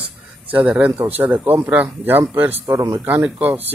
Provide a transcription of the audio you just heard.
Sea de renta o sea de compra, jumpers, toro mecánico.